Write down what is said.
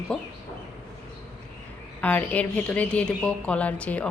আর এর ভেতরে দিয়ে দেব কলার যে